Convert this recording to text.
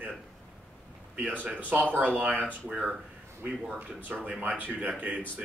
At BSA, the Software Alliance, where we worked, and certainly in my 2 decades,